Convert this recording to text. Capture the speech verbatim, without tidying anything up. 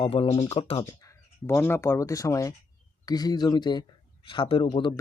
অবলম্বন করতে হবে। বন্যা পরবর্তী সময়ে কৃষি জমিতে সাপের উপদ্রব।